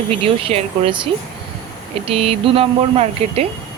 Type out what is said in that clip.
Video share করেছি। এটি 2 নম্বর মার্কেটে।